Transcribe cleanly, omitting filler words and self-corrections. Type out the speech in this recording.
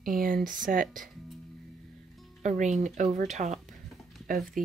And set a ring over top of the